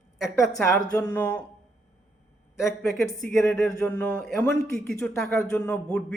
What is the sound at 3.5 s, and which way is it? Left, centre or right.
Speech, centre.